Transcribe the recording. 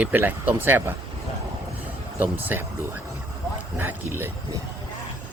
นี่เป็นไรต้มแซ่บอ่ะ ต้มแซ่บดูเนี่ยน่ากินเลยเนี่ย